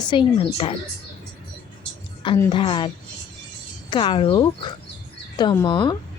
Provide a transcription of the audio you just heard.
असेही म्हणतात. अंधार, काळोख, तम.